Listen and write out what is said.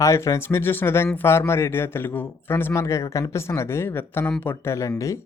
Hi friends, మీరు చూస్తున్న farmer India Telugu. Friends, మనకి ఇక్కడ కనిపిస్తున్నది విత్తనం పొట్టేలండి.